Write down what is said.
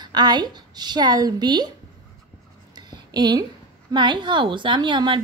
I shall be in my house. আমি আমার